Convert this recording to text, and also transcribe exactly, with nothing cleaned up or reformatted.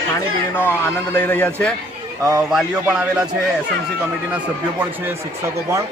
ખાણીપીણીનો આનંદ લઈ રહ્યા છે. અ, વાલીઓ પણ આવેલા છે, એસએમસી કમિટીના સભ્યો પણ છે, શિક્ષકો પણ.